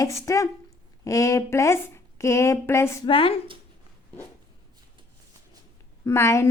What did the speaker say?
Next a plus k plus 1 minus.